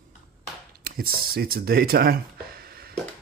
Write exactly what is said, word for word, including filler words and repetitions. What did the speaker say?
It's, it's a daytime.